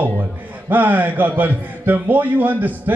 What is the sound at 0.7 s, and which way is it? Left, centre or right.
A man's voice, right.